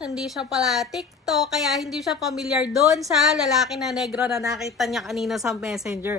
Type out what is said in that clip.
Hindi siya pala TikTok, kaya hindi siya familiar doon sa lalaki na negro na nakita niya kanina sa Messenger.